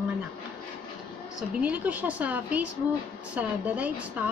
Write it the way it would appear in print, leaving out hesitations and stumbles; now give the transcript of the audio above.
Anak. So, binili ko siya sa Facebook, sa The Right Stuff.